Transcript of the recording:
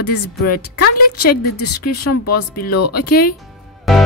This bread, kindly check the description box below, okay?